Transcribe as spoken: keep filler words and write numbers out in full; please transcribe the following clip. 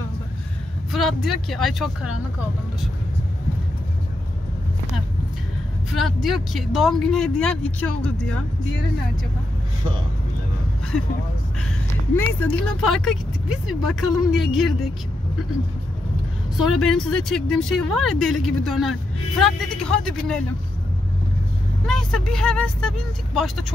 Oldu. Fırat diyor ki, ay çok karanlık oldum, dur. Heh. Fırat diyor ki doğum günü hediyen iki oldu diyor. Diğeri ne acaba? Ha, bilemem. Neyse, Luna Park'a gittik. Biz bir bakalım diye girdik. Sonra benim size çektiğim şey var ya, deli gibi dönen. Fırat dedi ki hadi binelim. Neyse, bir hevesle bindik. Başta çok